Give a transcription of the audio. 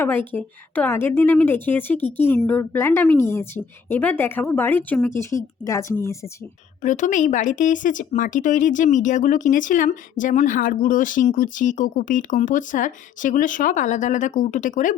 সবাইকে। তো আগের দিন আমি দেখিয়েছি কী কী ইনডোর প্ল্যান্ট আমি নিয়েছি, এবার দেখাবো বাড়ির জন্য কী কী গাছ নিয়ে এসেছি। প্রথমেই বাড়িতে এসে মাটি তৈরির যে মিডিয়াগুলো কিনেছিলাম, যেমন হাড় গুঁড়ো, শিংকুচি, কোকোপিট, কম্পোস্ট সার, সেগুলো সব আলাদা আলাদা কৌটোতে করে।